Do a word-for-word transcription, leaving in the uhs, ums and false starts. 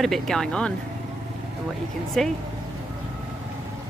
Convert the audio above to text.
A bit going on from what you can see.